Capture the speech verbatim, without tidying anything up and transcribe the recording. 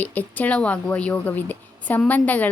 ಹೆಚ್ಚಳವಾಗುವ ಯೋಗವಿದೆ. ಸಂಬಂಧಗಳ.